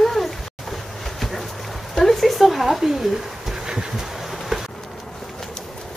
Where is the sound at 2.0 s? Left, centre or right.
Centre.